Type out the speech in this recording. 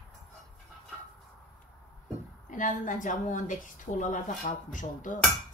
En azından camın önündeki tuğlalar da kalkmış oldu.